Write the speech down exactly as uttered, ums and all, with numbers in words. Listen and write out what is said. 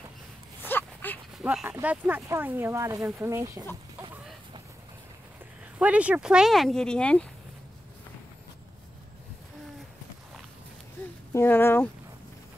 Well, that's not telling me a lot of information. What is your plan, Gideon? You don't know.